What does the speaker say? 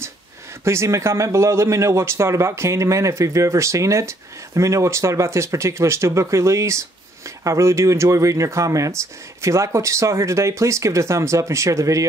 Please leave me a comment below. Let me know what you thought about Candyman if you've ever seen it. Let me know what you thought about this particular steelbook release. I really do enjoy reading your comments. If you like what you saw here today, please give it a thumbs up and share the video.